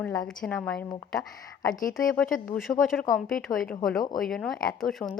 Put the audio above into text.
লাগছে না মায়ের মুখটা। আর যেহেতু এবছর 200 বছর কমপ্লিট হলো, ওই জন্য এত সুন্দর।